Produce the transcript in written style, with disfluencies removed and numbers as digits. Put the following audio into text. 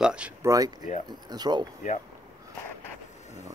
Clutch, brake, and throttle. Yeah.